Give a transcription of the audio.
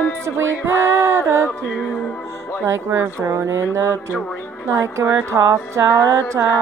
We've had a few, like we're thrown in the dirt, like we're tossed out of town.